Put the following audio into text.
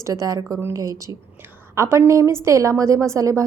तयार करून घ्यायची. आपण नेहमीच तेलामध्ये मसाले.